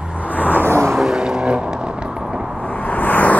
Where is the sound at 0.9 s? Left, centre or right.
Centre.